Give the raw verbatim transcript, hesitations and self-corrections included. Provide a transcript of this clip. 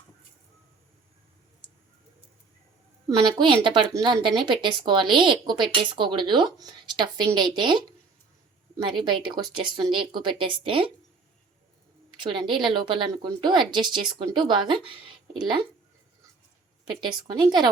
మనకు ఎంత పడుతుందో అంతనే పెట్టేసుకోవాలి, ఎక్కువ పెట్టేసుకోకూడదు స్టఫింగ్ అయితే, మరి బయటకు వచ్చేస్తుంది ఎక్కువ పెట్టేస్తే. చూడండి, ఇలా లోపల అనుకుంటూ అడ్జస్ట్ చేసుకుంటూ బాగా ఇలా పెట్టేసుకొని ఇంకా.